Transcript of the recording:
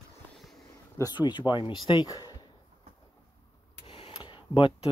the switch by mistake. But